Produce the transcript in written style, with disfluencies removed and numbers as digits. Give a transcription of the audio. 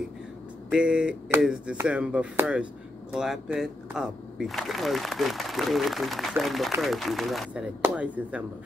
Today is December 1st. Clap it up because today is December 1st. Even though I said it twice, December.